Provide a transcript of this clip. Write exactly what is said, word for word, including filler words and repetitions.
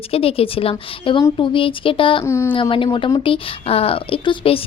দেখেছিলাম এবং টু বিএইচকেটা মানে মোটামুটি একটু স্পেসিয়াস।